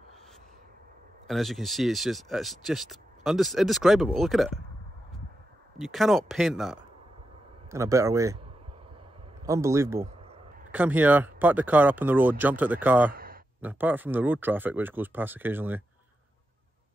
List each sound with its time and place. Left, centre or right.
1.2 s speech: centre
5.8 s speech: centre
9.4 s speech: centre
13.1 s a sound: right
13.6 s speech: centre